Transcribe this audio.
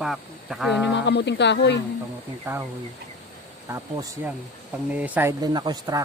Tsaka, Yun, yung mga kamuting kahoy. Kamuting kahoy. Tapos yan, pag may sideline na construction.